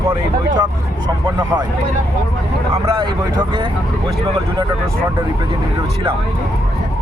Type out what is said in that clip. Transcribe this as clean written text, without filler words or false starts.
পর এই বৈঠক সম্পন্ন হয়। আমরা এই বৈঠকে West Bengal junior doctors ফ্রন্টের রিপ্রেজেন্টেটিভ ছিলাম।